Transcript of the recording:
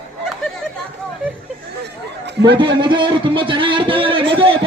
ಮಧು, ಮಧು ಅವರು ತುಂಬಾ ಚೆನ್ನಾಗಿ ಆಡ್ತಾ ಇದ್ದಾರೆ ಮಧು.